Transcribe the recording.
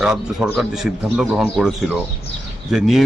রাজ্য সরকার যে সিদ্ধান্ত গ্রহণ করেছিল যে নিউ